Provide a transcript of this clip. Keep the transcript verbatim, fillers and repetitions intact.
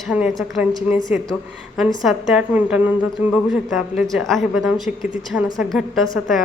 छान याचा क्रंचीनेस येतो. आणि सात ते आठ मिनिटांनंतर तुम्ही बघू शकता, आपले जे आहे बदाम शेक किती छान असा घट्ट असा तयार.